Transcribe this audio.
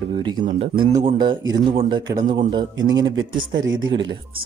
വിവരിക്കുന്നുണ്ട്. നിന്നുകൊണ്ട്, ഇരുന്നു കൊണ്ട്, കിടന്നുകൊണ്ട് എന്നിങ്ങനെ വ്യത്യസ്ത രീതികളിൽ.